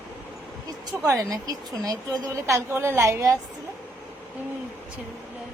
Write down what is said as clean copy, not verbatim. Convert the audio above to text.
কিচ্ছু করে না, কিচ্ছু না। একটু যদি বলে, কালকে বলে লাইভে আসছিল, তুমি ছেড়ে দিলে।